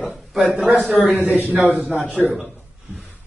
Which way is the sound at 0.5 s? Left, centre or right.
Centre.